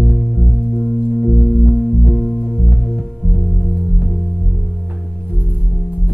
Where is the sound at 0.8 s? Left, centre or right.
Centre.